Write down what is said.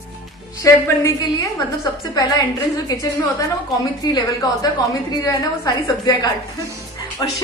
Chef बनने के लिए मतलब सबसे पहला एंट्रेंस जो किचन में होता है ना, वो कॉमी 3 लेवल का होता है। कॉमी 3 जो है ना, वो सारी सब्जियां काटता है और।